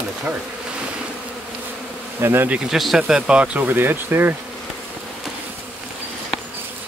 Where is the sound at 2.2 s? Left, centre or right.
Right.